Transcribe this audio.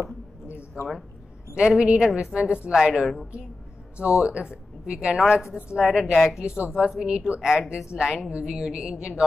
This is command. Then we need a reference the slider. Okay, so if we cannot access the slider directly, so first we need to add this line using UnityEngine.